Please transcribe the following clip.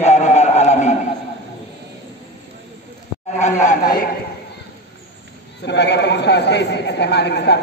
Ya Rabbal Alamin. Kami lantik sebagai pengurus OSIS SMA Negeri 1.